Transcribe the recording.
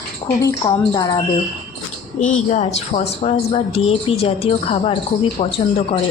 খুবই কম দাঁড়াবে। এই গাছ ফসফরাস বা ডিএপি জাতীয় খাবার খুবই পছন্দ করে।